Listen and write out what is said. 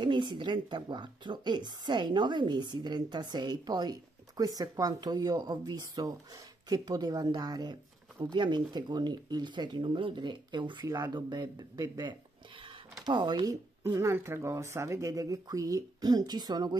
Mesi 34 e 6 9 mesi 36. Poi questo è quanto io ho visto che poteva andare, ovviamente con il ferri numero 3 e un filato bebè. Poi un'altra cosa, vedete che qui ci sono questi.